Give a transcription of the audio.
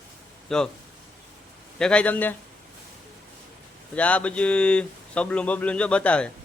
જો દેખાય તમને? પછી આ બધું સબલું બબલું જો બતાવે.